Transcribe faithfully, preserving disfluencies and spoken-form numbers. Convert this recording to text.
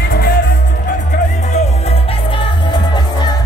Quieres un pescadito.